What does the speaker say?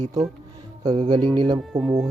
Dito. Kagagaling nila kumuha.